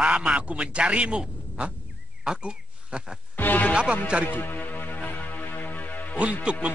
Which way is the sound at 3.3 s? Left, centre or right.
Left.